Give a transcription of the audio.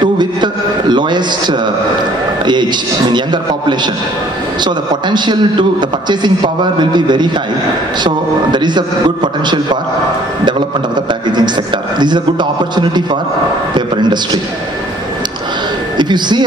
With the lowest age, I mean younger population. So the potential to the purchasing power will be very high. So there is a good potential for development of the packaging sector. This is a good opportunity for paper industry. If you see